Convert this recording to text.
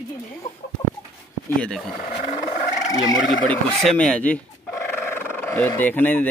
ये देखें जी, ये मुर्गी बड़ी गुस्से में है जी, ये देखने नहीं।